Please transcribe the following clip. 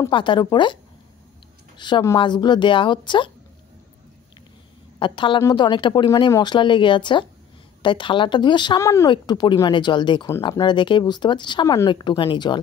পাতার উপরে সব মাছগুলো দেয়া হচ্ছে। আর থালার মধ্যে অনেকটা পরিমাণে মশলা লেগে আছে, তাই থালাটা ধুয়ে সামান্য একটু পরিমাণে জল, দেখুন আপনারা দেখেই বুঝতে পারছেন, সামান্য একটুখানি জল।